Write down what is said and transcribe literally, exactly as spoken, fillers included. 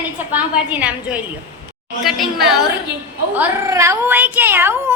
છે પાઉંભાજી, નામ જોઈ લ્યો. કટિંગમાં ઓર ઓર આવું હોય ક્યાંય આવું.